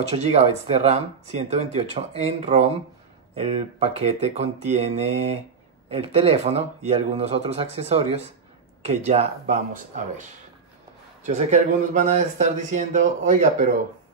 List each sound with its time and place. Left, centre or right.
0.1 s speech: centre
11.2 s speech: right